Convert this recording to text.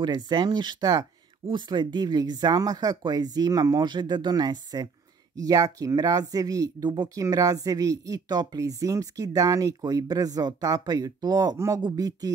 Zemljišta usled divljih zamaha koje zima može da donese. Jaki mrazevi, duboki mrazevi i topli zimski dani koji brzo otapaju tlo mogu biti